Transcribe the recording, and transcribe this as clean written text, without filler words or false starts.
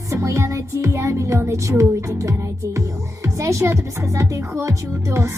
Це моя надія, мільйони чують, як я радію. Все, що я тобі сказати хочу, ти.